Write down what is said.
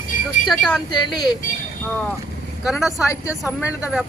ದುಶ್ಚಟ ಅಂತೇಳಿ ಕನ್ನಡ ಸಾಹಿತ್ಯ ಸಮ್ಮೇಳನದ.